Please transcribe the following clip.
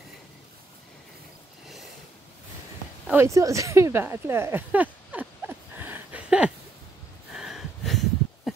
Oh, it's not too bad, look.